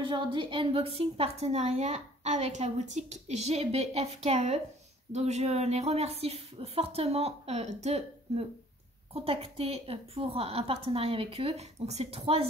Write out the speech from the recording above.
Aujourd'hui, unboxing partenariat avec la boutique GBFKE. Donc je les remercie fortement de me contacter pour un partenariat avec eux. Donc c'est le troisième.